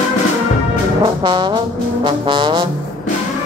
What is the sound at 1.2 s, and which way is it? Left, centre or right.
Brass instrument, centre.